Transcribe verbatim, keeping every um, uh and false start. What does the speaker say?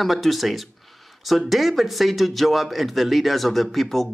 Number two says, So David said to Joab and to the leaders of the people,